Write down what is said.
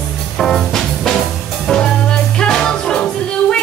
Well, the couples from to Louis.